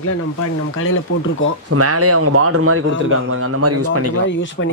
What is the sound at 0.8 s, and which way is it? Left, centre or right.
Speech, left.